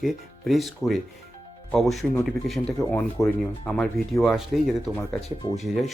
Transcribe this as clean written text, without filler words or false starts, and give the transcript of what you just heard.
Press করে অবশ্যই নোটিফিকেশানটাকে on করে নিও, আমার ভিডিও আসলেই যাতে তোমার কাছে পৌঁছে যায়।